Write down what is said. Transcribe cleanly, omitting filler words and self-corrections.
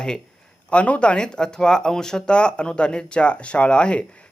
आहे. अनुदानित अथवा अंशतः अनुदानित ज्या शाळा आहे.